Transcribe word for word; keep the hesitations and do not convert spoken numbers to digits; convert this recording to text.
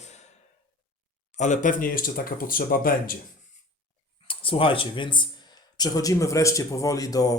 Ale pewnie jeszcze taka potrzeba będzie. Słuchajcie, więc przechodzimy wreszcie powoli do